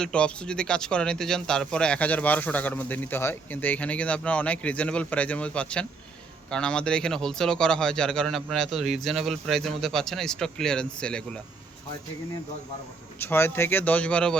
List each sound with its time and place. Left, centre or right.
0.0 s speech: centre
13.2 s speech: centre